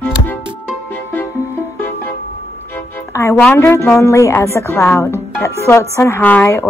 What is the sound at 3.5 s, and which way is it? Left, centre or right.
Speech, left.